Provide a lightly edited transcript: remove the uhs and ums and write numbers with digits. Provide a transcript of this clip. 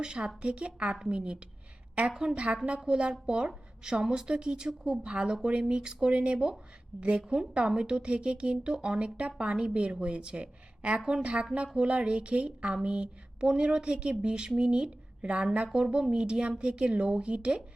7 থেকে 8 মিনিট। এখন ঢাকনা খোলার পর সমস্ত কিছু খুব ভালো করে মিক্স করে নেব। দেখুন, টমেটো থেকে কিন্তু অনেকটা পানি বের হয়েছে। এখন ঢাকনা খোলা রেখেই আমি 15 থেকে 20 মিনিট রান্না করব মিডিয়াম থেকে লো হিটে।